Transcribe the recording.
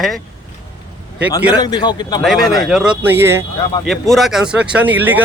है ये अंदर तक दिखाओ कितना बड़ा नहीं, जरूरत नहीं है। ये पूरा कंस्ट्रक्शन इलीगल।